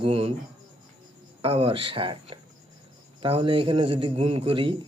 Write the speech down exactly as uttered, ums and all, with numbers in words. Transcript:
গুণ আবার ষাট। তাহলে এখানে যদি গুণ করি।